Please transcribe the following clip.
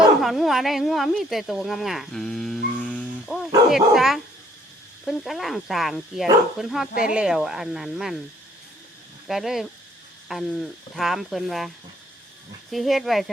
บิ่งหอนงัวได้งัวมีแต่ตัวงาม อืม ๆโอ้ยเฮ็ดซะ เพิ่นกำลังสร้างเกียร์อยู่เพิ่นฮอดแต่แล้วอันนั้นมัน ก็เลย อันถามเพิ่นว่า สิเฮ็ดไว้